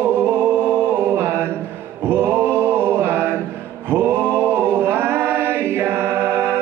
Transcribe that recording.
吼嗨呀。